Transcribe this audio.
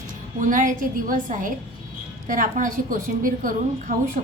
उन्हाळ्याचे दिवस आहेत तर आपण अशी कोशिंबीर करून खाऊ शकतो.